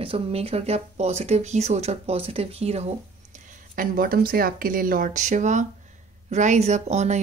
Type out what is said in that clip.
So make sure कि आप positive ही सोचो और पॉजिटिव ही रहो। एंड बॉटम से आपके लिए Lord Shiva, rise up, honour।